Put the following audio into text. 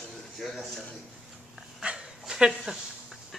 Yo ya cerré. Perdón.